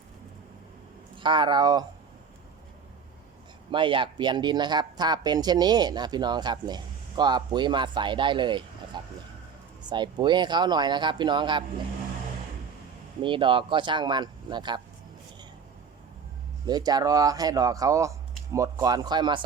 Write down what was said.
ถ้าเรา ไม่อยากเปลี่ยนดินนะครับ ถ้าเป็นเช่นนี้นะพี่น้องครับเนี่ยก็เอาปุ๋ยมาใส่ได้เลยนะครับเนี่ย ใส่ปุ๋ยให้เขาหน่อยนะครับ พี่น้องครับเนี่ย มีดอกก็ช่างมันนะครับ หรือจะรอให้ดอกเขาหมดก่อนค่อยมา